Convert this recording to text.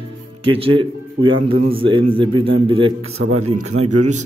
Gece uyandığınızda elinizde birdenbire sabahleyin kına görürseniz